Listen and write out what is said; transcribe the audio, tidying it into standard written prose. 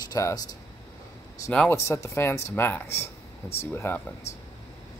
Test. So now let's set the fans to max and see what happens.